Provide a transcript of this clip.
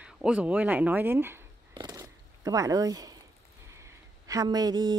Ôi dồi ôi, lại nói đến các bạn ơi, ham mê đi.